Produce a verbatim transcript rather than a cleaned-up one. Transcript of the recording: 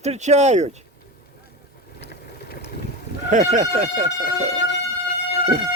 Зустрічають.